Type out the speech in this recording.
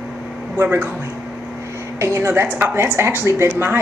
where we're going. And you know, that's actually been my